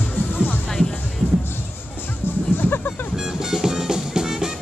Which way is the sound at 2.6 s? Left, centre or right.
Left.